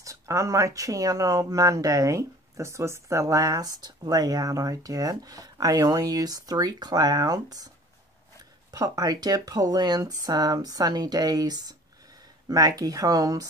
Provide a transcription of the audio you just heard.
On my channel Monday, this was the last layout I did. I only used 3 clouds. I did pull in some Sunnydaze Maggie Holmes